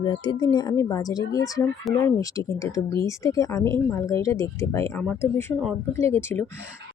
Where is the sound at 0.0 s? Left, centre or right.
Centre.